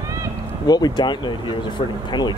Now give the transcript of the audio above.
What we don't need here is a friggin' penalty.